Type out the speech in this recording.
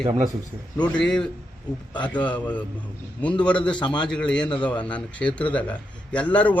ಗಮನ ಸೂಚಿಸಿ. ನೋಡ್ರಿ, ಅದು ಮುಂದುವರೆದ ಸಮಾಜಗಳು ಏನದಾವ ನನ್ನ ಕ್ಷೇತ್ರದಾಗ ಎಲ್ಲರೂ.